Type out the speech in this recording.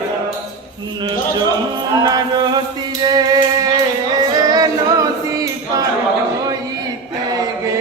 যমুনার তীরে নদী পার হইতে।